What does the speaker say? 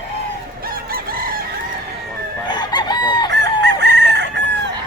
4-5, idol.